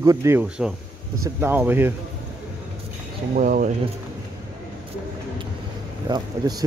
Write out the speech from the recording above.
Good deal. So let's sit down over here, somewhere over here. Yeah, I just sit.